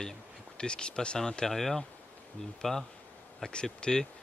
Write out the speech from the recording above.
Écouter ce qui se passe à l'intérieur, d'une part, accepter.